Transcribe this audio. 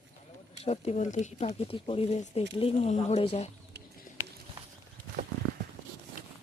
সত্যি বলতে কি, প্রাকৃতিক পরিবেশ দেখলেই মন ভরে যায়।